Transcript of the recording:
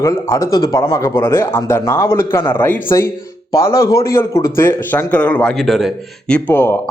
அடுத்தது படமாக்க போறாரு. அந்த நாவலுக்கான ரைட்ஸை பல கோடிகள் கொடுத்து சங்கர் அவர்கள் வாங்கிட்டாரு. இப்போ